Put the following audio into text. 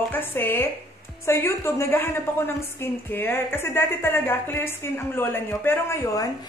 Kasi sa YouTube, naghahanap ako ng skincare. Kasi dati talaga, clear skin ang lola nyo. Pero ngayon,